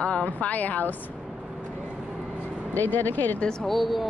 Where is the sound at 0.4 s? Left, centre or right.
Left.